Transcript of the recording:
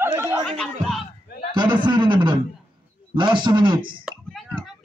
கடைசி 2 நிமிடம், last minutes.